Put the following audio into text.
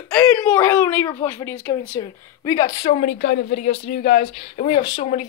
And more Hello Neighbor plush videos coming soon. We got so many kind of videos to do, guys, and we have so many.